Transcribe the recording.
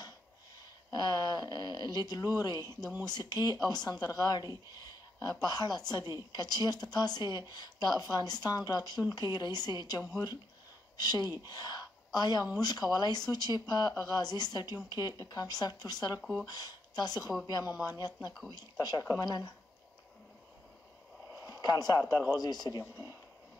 لیدلوری د موسیقي او سندرغاړي په اړه څه دي؟ که چیرته تاسې د افغانستان راتلونکی رئیس جمهور شئ، آیا موږ کولای شو چې په غازي سټډیوم کې کانسرت ترسره کړو؟ تاسې خو بیا ممانعت نه کوئ. تشکر. مننه. کنسرت در غازی استادیوم.